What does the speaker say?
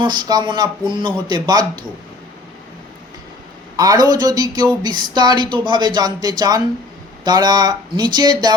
মনস্কামনা পূর্ণ হতে বাধ্য। আরও যদি কেউ বিস্তারিতভাবে জানতে চান, তারা নিচে দেওয়া।